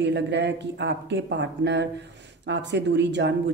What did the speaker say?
ये लग रहा है कि आपके पार्टनर आपसे दूरी जानबूझ।